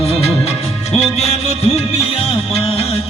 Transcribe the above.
ও কেন তুমি আমাকে।